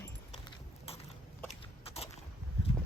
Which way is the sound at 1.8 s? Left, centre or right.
Centre.